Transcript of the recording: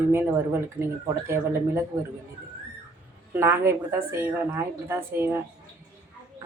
இந்த வறுவலுக்கு நீங்கள் போட தேவையில்லை. மிளகு வறுவல் இது. நாங்கள் இப்படி தான் செய்வேன், நான் இப்படி தான் செய்வேன்.